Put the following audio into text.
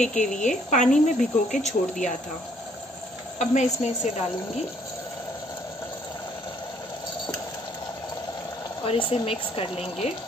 के लिए पानी में भिगो के छोड़ दिया था। अब मैं इसमें इसे डालूंगी और इसे मिक्स कर लेंगे।